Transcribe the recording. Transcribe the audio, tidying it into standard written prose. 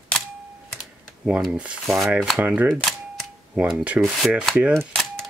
1/500th, 1/250th,